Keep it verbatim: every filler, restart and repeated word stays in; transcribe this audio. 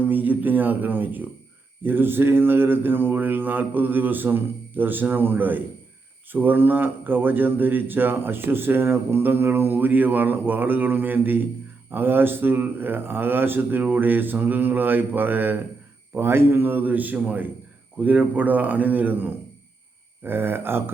ഈജിപ്തിനെ ആക്രമിച്ചു. ജെറുസലേം നഗരത്തിന് മുകളിൽ നാൽപ്പത് ദിവസം ദർശനമുണ്ടായി. സുവർണ കവചം ധരിച്ച അശ്വസേന കുന്തങ്ങളും ഊരിയ വാളുകളുമേന്തി ആകാശത്തിൽ ആകാശത്തിലൂടെ സംഘങ്ങളായി പായുന്നത് ദൃശ്യമായി. കുതിരപ്പട അണിനിരന്നു..